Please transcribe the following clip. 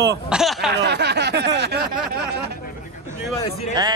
Yo iba a decir eso.